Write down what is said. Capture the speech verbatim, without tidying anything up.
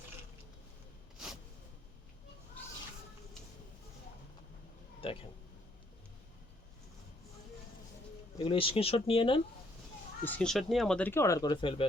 দেখেন, এগুলো স্ক্রিনশট নিয়ে নেন, স্ক্রিনশট নিয়ে আমাদেরকে অর্ডার করে ফেলবেন।